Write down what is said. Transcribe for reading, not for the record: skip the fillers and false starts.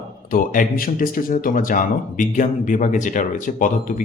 তো অ্যাডমিশন টেস্টের জন্য তোমরা জানো বিজ্ঞান বিভাগে যেটা রয়েছে পদার্থ।